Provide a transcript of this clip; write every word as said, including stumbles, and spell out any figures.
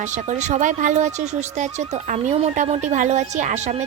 আশা করি সবাই ভালো আছো, সুস্থ আছো। তো আমিও মোটামুটি ভালো আছি। আসামে।